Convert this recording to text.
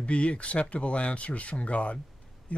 Be acceptable answers from God.